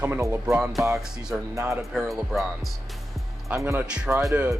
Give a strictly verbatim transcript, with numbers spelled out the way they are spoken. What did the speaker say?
Come in a LeBron box. These are not a pair of LeBrons. I'm gonna try to